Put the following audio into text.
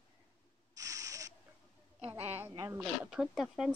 And then I'm going to put the fence.